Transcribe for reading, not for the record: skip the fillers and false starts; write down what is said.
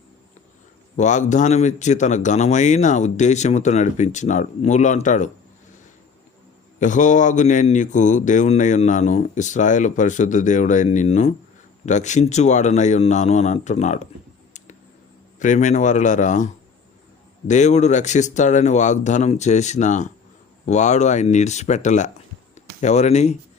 వాగ్దానం ఇచ్చి తన ఘనమైన ఉద్దేశముతో నడిపించినాడు. మూలో అంటాడు, యెహోవాకు నేను నీకు దేవుణ్ణై ఉన్నాను, ఇశ్రాయేలు పరిశుద్ధ దేవుడైన నిన్ను రక్షించువాడనై ఉన్నాను అని అంటున్నాడు. ప్రియమైన వారులారా, దేవుడు రక్షిస్తాడని వాగ్దానం చేసిన వాడు ఆయన విడిచిపెట్టలే. ఎవరిని?